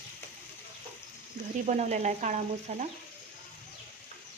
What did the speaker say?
घरी बनवलेला आहे काळा मसाला.